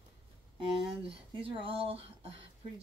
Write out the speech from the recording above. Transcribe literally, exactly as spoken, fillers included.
And these are all uh, pretty